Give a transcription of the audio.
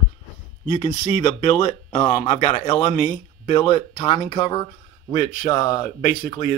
You can see the billet. I've got a LME billet timing cover, which basically